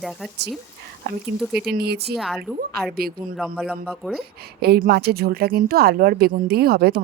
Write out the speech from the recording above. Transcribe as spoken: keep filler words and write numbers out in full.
দেখাচ্ছি। আমি কিন্তু কেটে নিয়েছি আলু আর বেগুন লম্বা লম্বা করে। এই মাছের ঝোলটা কিন্তু আলু আর বেগুন দিয়েই হবে।